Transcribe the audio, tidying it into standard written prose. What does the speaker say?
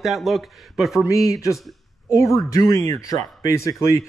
That look, but for me, just overdoing your truck, basically.